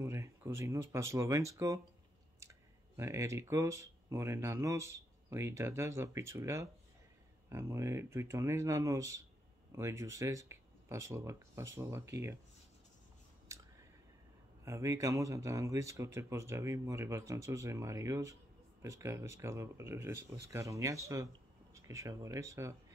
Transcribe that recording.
Mure kuzinos pa Slovensko, le Erikos, mure nanos, le dadas, la Picuľa, a mure dujtones nanos, le Džuses pa Slovakija. Avri kamos anda Anglicko te pozdravin mure bratrancos le Marios, leska romňasa, leske šavoresa.